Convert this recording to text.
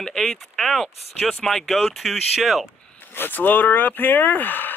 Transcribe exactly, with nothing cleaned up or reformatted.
An eighth ounce, just my go-to shell. Let's load her up here.